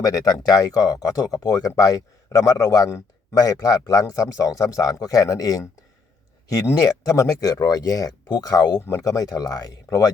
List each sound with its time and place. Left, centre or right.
0.0 s speech: left